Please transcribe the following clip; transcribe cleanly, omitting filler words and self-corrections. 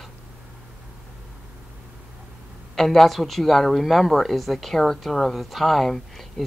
And that's what you got to remember, is the character of the time is